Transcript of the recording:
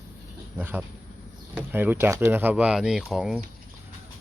นะครับ ให้รู้จักด้วยนะครับว่านี่ของ